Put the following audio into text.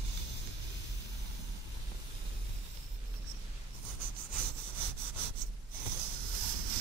(no speech)